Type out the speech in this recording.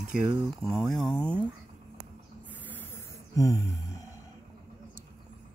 Thank you. 고마워요.